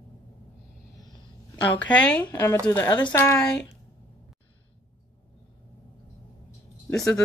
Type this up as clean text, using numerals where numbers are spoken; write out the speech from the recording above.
Okay, I'm gonna do the other side. This is the